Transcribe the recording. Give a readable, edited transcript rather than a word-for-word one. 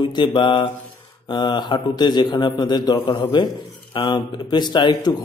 বা হাঁটুতে যেখানে আপনাদের দরকার হবে। পেস্টটা আরেকটু।